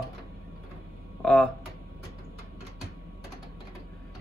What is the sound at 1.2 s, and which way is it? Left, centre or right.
Speech, centre.